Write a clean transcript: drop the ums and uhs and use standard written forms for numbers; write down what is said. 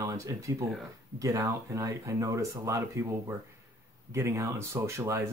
And people get out, and I noticed a lot of people were getting out and socializing.